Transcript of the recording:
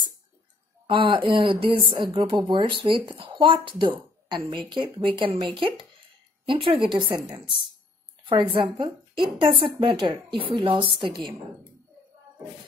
This group of words with what though and we can make it interrogative sentence. For example, it doesn't matter if we lost the game.